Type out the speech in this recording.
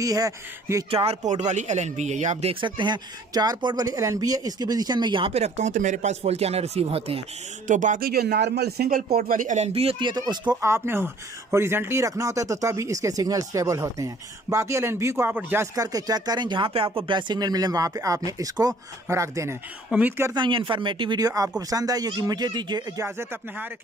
है, ये 4 पोर्ट वाली LNB है। ये आप देख सकते हैं 4 पोर्ट वाली LNB है। इसकी पोजीशन मैं यहाँ पे रखता हूँ तो मेरे पास full channel receive होते हैं। तो बाकी जो normal single port वाली LNB होती है तो उसको आपने हॉरिजॉन्टली रखना होता है, तो तभी इसके सिग्नल स्टेबल होते हैं। बाकी LNB को आप एडजस्ट करके चेक करें, जहाँ पे आपको बेस्ट सिग्नल मिले वहाँ पे आपने इसको रख देना है। उम्मीद करता हूँ ये इन्फॉर्मेटिव वीडियो आपको पसंद आई होगी। मुझे दीजिए इजाज़त, अपने ख्याल रखिए।